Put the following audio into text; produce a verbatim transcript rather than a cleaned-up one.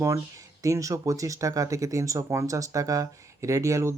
Bond তিনশো পঁচিশ টাকা থেকে তিনশো পঞ্চাশ টাকা, রেডিয়াল।